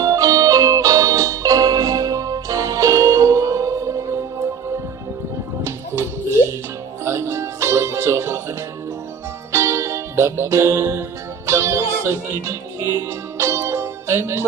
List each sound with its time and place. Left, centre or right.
0.0 s music: right
5.6 s music: right
7.1 s music: right
9.5 s music: right